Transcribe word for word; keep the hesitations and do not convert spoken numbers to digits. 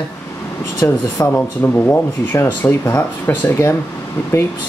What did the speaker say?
Which turns the fan on to number one if you're trying to sleep perhaps. Press it again, it beeps.